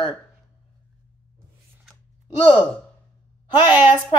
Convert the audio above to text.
Look, her ass